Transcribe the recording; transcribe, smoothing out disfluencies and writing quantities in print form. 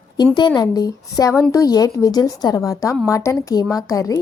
ఇంతేనండి, 7 to 8 whistles తర్వాత mutton keema curry.